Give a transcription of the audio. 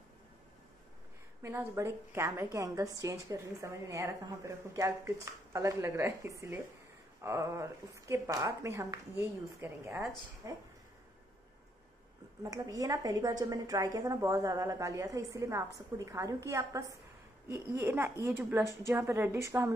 मैं ना आज बड़े कैमरे के एंगल्स चेंज कर रही हूँ, समझ में नहीं आ रहा कहाँ पर रखूँ, क्या कुछ अलग लग रहा है इसलिए। और उसके बाद में हम ये यूज़ करेंगे आज है, मतलब ये ना पहली बार जब मैंने ट्राई किया था ना बहुत ज़्यादा लगा लिया था, इसलिए मैं आप सबको दिखा रही हूँ कि आप बस ये ना ये जो ब्लश जहाँ पर रेडिश का हम।